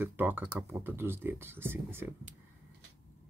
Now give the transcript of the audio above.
Você toca com a ponta dos dedos, assim, você.